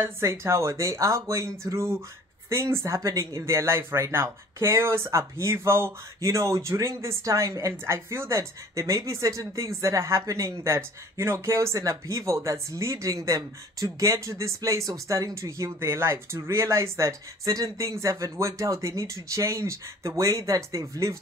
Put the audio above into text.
Say Tower, they are going through things happening in their life right now, chaos, upheaval, you know, during this time. And I feel that there may be certain things that are happening that, you know, chaos and upheaval that's leading them to get to this place of starting to heal their life, to realize that certain things haven't worked out. They need to change the way that they've lived.